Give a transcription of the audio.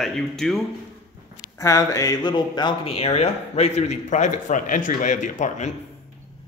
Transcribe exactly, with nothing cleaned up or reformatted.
You do have a little balcony area right through the private front entryway of the apartment.